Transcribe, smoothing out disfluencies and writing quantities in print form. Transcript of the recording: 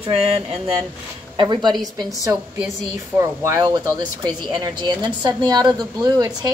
And then everybody's been so busy for a while with all this crazy energy, and then suddenly out of the blue, it's, hey,